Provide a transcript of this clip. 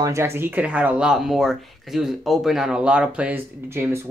Jackson, he could have had a lot more because he was open on a lot of plays. Jameis.